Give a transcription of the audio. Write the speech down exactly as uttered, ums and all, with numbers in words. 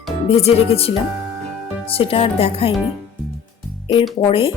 ভেজে রেখেছিলাম, সেটা আর দেখাইনি। এরপরে।